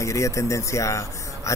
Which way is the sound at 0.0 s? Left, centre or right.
Left.